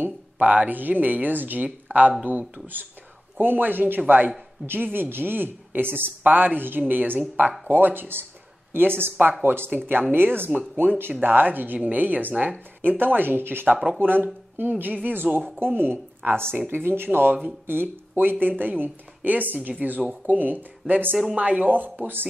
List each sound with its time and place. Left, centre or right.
0.0 s speech: right
7.6 s a woman's voice: right